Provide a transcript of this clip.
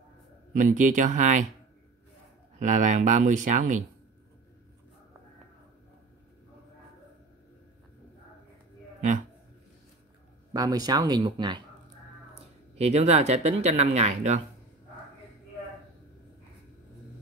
Mình chia cho 2 là bằng 36.000. Nè, 36.000 một ngày. Thì chúng ta sẽ tính cho 5 ngày được không?